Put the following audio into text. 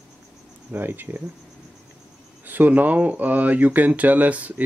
Right here. So now you can tell us